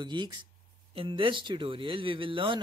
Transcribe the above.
Geeks. In this tutorial, we will learn